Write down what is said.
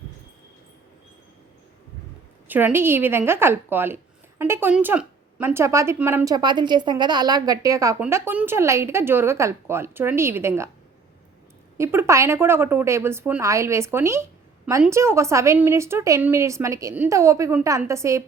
చూడండి, ఈ విధంగా కలుపుకోవాలి. అంటే కొంచెం మనం చపాతీలు చేస్తాం కదా, అలా గట్టిగా కాకుండా కొంచెం లైట్గా జోరుగా కలుపుకోవాలి. చూడండి, ఈ విధంగా. ఇప్పుడు పైన కూడా ఒక 2 table spoon oil వేసుకొని మంచిగా ఒక 7 minutes to 10 minutes మనకి ఎంత ఓపిక ఉంటే అంతసేపు.